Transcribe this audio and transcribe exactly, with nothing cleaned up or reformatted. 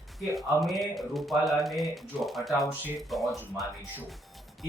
કે અમે રૂપાલાને જો હટાવશે તો જ માનીશું.